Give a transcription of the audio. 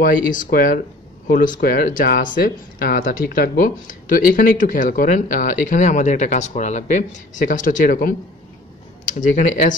Y square whole square যা আছে তা ঠিক রাখবো। তো এখানে একটু খেয়াল করেন, এখানে আমাদের একটা কাজ করা লাগবে। সে কাজটা হচ্ছে এরকম, যেখানে এস।